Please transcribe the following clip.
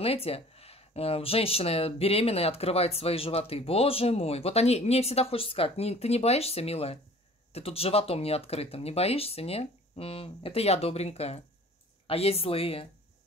Интернете женщины беременные открывают свои животы. Боже мой. Вот они, мне всегда хочется сказать, ты не боишься, милая? Ты тут животом не открытым. Не боишься, не? Это я добренькая. А есть злые.